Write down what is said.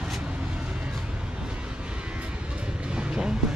Okay.